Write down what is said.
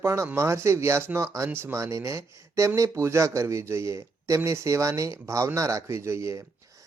પણ મહર્ષિ વ્યાસનો અંશ માનીને તેમની પૂજા કરવી જોઈએ, તેમની સેવાની ભાવના રાખવી જોઈએ.